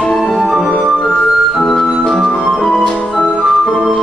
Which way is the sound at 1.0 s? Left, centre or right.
Centre.